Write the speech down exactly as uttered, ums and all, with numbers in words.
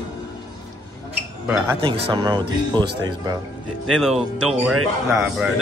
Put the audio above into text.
Bro, I think it's something wrong with these pool sticks, bro. They little dull, right? Nah, bro.